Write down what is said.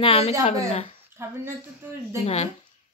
না, আমি খাবো না। খাবি না তো তুই দেখবি। না।